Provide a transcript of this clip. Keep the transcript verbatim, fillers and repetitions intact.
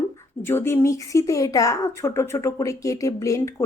যদি মিক্সিতে এটা ছোট ছোট করে কেটে ব্লেন্ড।